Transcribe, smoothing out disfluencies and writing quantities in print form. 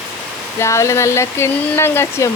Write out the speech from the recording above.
രാവിലെ നല്ല കിണ്ണം കച്ചിയ.